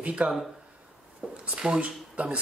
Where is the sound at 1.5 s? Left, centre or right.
Right.